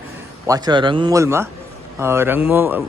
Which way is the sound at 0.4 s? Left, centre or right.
Centre.